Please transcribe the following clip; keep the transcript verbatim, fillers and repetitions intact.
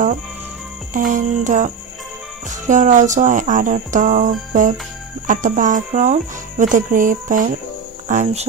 And uh, here also I added the web at the background with a gray pen. I'm sure.